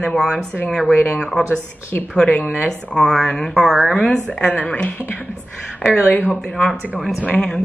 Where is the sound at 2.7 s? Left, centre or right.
Centre.